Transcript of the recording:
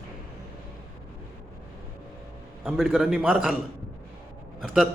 आंबेडकरांनी मार खाल्ला. अर्थात.